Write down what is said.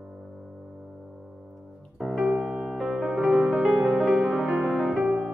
(no speech)